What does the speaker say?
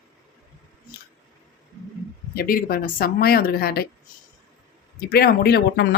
எப்படி இருக்குது பாருங்கள், செம்மையாக வந்திருக்கு ஹேர் டை. இப்படியே நம்ம முடியல ஓட்டினோம்னா.